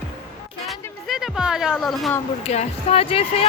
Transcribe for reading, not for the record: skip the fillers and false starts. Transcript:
Kendimize de bari alalım hamburger. Sadece Efe'ye.